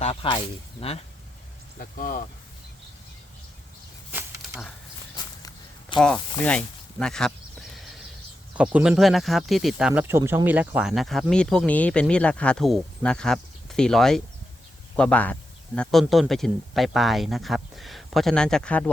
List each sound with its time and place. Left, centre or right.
0.0 s speech: left
1.8 s speech: left
4.1 s a sound: centre
6.0 s speech: centre
8.5 s speech: centre